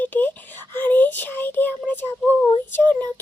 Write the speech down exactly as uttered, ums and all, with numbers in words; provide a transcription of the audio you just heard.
আর এই সাইডে আমরা যাব, ওই জন্য।